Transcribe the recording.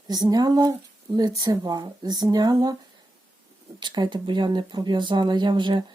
Зняла лицева, зняла, чекайте, бо я не пров'язала, я вже.